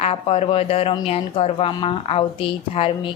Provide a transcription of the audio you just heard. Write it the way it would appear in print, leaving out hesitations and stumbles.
આ પર્વ દરમિયાન કરવામાં આવતી ધાર્મિક.